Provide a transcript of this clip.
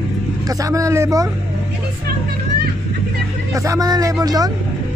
Kasama ng labor? Kasama ng labor doon?